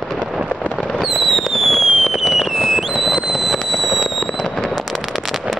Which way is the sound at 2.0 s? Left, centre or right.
Centre.